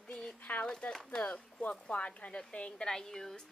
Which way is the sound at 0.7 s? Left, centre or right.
Centre.